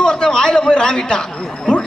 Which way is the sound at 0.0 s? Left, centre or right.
Left.